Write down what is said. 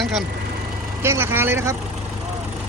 ทั้งคัน แจ้งราคาเลยนะครับ